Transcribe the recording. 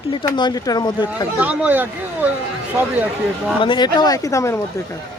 Litre 9 লিটারের মধ্যে থাকবে। দামও একই, ওই সবই একই। মানে এটাও একই দামের মধ্যে।